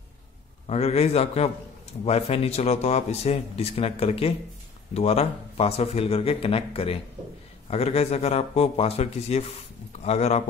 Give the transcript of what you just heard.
अगर गाइस आपका वाईफाई नहीं चला तो आप इसे डिस्कनेक्ट करके दोबारा पासवर्ड फिल करके कनेक्ट करें। अगर गाइस अगर आपको पासवर्ड किसी अगर आपको।